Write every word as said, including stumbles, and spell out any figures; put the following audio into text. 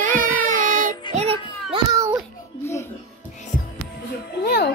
No. No.